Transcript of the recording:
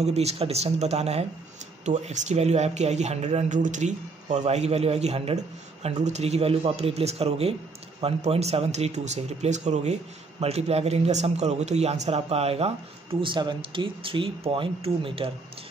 के बीच का डिस्टेंस बताना है। तो x की वैल्यू आपकी आएगी 100 अंडर रूट 3 और y की वैल्यू आएगी 100। अंडर रूट 3 की वैल्यू को आप रिप्लेस करोगे 1.732 से रिप्लेस करोगे, मल्टीप्लाई करेंगे, सम करोगे तो ये आंसर आपका आएगा 273.2 मीटर।